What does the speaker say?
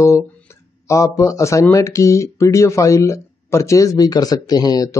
तो आप असाइनमेंट की PDF file purchase भी कर सकते हैं। तो।